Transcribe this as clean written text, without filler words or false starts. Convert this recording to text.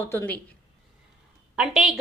అవుతుంది. అంటే.